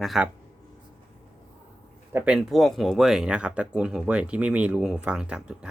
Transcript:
นะครับ จะเป็นพวกหัวเว่ยนะครับตระกูลหัวเว่ยที่ไม่มีรูหูฟัง3.5